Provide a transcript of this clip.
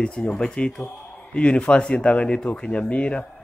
Chinyomba chiaito, eyunivasiti entang'ani etoke Nyamira.